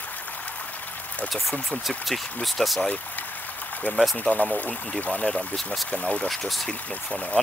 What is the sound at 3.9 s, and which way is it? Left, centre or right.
Speech, left.